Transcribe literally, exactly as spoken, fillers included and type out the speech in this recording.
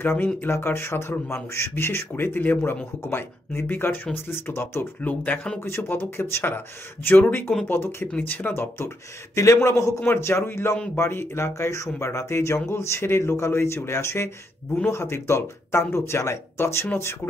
গ্রামীণ এলাকার সাধারণ মানুষ, বিশেষ করে তেলিয়ামুড়া মহকুমায়। নির্বিকার সংশ্লিষ্ট দপ্তর, লোক দেখানো কিছু পদক্ষেপ ছাড়া জরুরি কোনো পদক্ষেপ নিচ্ছে না দপ্তর। তেলিয়ামুড়া মহকুমার জারুইলং বাড়ি এলাকায় সোমবার রাতে জঙ্গল ছেড়ে লোকালয়ে চলে আসে বুনো হাতির দল, তাণ্ডব চালায়, তছনছ করে।